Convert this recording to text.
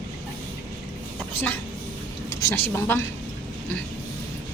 Tapos na. Tapos na si Bangbang.